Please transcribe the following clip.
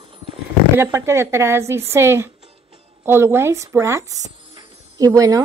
En la parte de atrás dice Always Bratz. Y bueno,